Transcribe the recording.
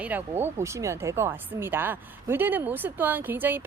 아이라고 보시면 될 것 같습니다. 물드는 모습 또한 굉장히